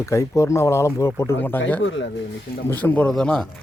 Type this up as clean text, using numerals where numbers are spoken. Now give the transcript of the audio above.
கைப்போர்னு அவ்வளோ ஆழம் போட்டுக்க மாட்டாங்க. கைப்பூரில் அது மிஷின் தான். மிஷின் போடுறது தானே.